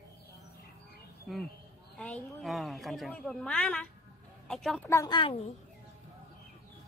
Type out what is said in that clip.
ឯងលុយ កាន់ចឹង លុយប៉ុន្មានណាឯងចង់ប្តឹងអញ?